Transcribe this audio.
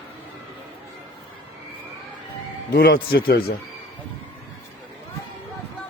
Dur Hatice teyze.